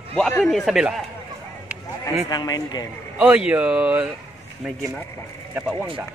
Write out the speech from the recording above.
Buat apa ni, Isabella? Saya sedang main game. Oh ya, main game apa? Dapat wang tak?